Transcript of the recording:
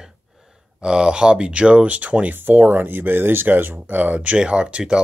Hobby Joe's 24 on eBay. These guys, Jayhawk 2000.